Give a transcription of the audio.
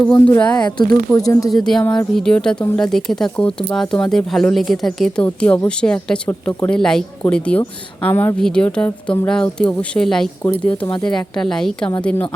বন্ধুরা, এত দূর পর্যন্ত যদি আমার ভিডিওটা তোমরা দেখে থাকো বা তোমাদের ভালো লেগে থাকে, তো অতি অবশ্যই একটা ছোট্ট করে লাইক করে দিও। আমার ভিডিওটা তোমরা অতি অবশ্যই লাইক করে দিও। তোমাদের একটা লাইক আমাদের।